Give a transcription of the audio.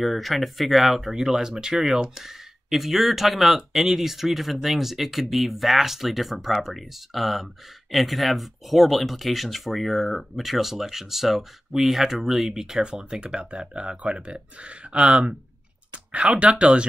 You're trying to figure out or utilize material, if you're talking about any of these three different things, it could be vastly different properties and could have horrible implications for your material selection. So we have to really be careful and think about that quite a bit. How ductile is